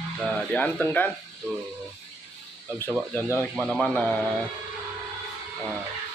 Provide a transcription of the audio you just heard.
Nah, dianteng kan? Tuh. Nggak bisa bawa jalan-jalan kemana-mana. Nah.